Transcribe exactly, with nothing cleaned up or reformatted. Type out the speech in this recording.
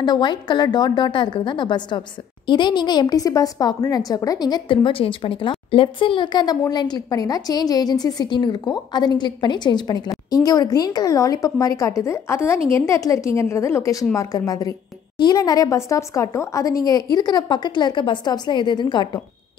அந்த white colour dot டாட்டாக இருக்கிறது அந்த பஸ் ஸ்டாப்ஸ். இதே நீங்கள் எம்டிசி பஸ் பார்க்கணும்னு நினச்சா கூட நீங்கள் திரும்ப சேஞ்ச் பண்ணிக்கலாம். லெஃப்ட் சைடில் இருக்க அந்த மூணு லைன் கிளிக் பண்ணிங்கன்னா சேஞ்ச் ஏஜென்சி சிட்டின்னு இருக்கும். அதை நீங்கள் கிளிக் பண்ணி சேஞ்ச் பண்ணிக்கலாம். இங்கே ஒரு green colour lollipop மாதிரி காட்டுது. அதுதான் நீங்கள் எந்த இடத்துல இருக்கீங்கன்றது லொக்கேஷன் மார்க்கர் மாதிரி. கீழே நிறைய பஸ் ஸ்டாப்ஸ் காட்டும். அது நீங்கள் இருக்கிற பக்கத்தில் இருக்க பஸ் ஸ்டாப்ஸில் எது எதுன்னு காட்டும்.